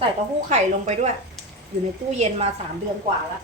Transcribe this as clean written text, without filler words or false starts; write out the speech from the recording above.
ใส่เต้าหู้ไข่ลงไปด้วย อยู่ในตู้เย็นมา 3 เดือนกว่าแล้ว